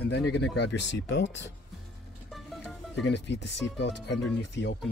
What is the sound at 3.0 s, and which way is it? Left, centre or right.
Speech, left.